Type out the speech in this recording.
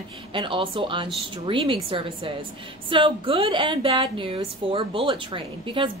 and also on streaming services. So good and bad news for Bullet Train, because